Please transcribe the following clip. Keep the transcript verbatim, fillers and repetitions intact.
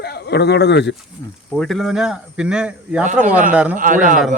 ഉടനോടെന്ന് വെച്ചു. ഉം. പോയിട്ടില്ലെന്ന് പറഞ്ഞാൽ പിന്നെ യാത്ര പോകാറുണ്ടായിരുന്നു, കൂടെ ഉണ്ടായിരുന്നു.